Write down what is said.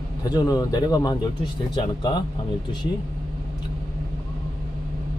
대전은 내려가면 한 12시 되지 않을까? 밤 12시?